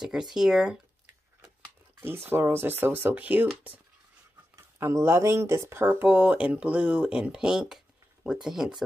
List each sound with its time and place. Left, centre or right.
0.0 s speech: centre
2.0 s speech: right
4.7 s speech: right; by 8.8 s centre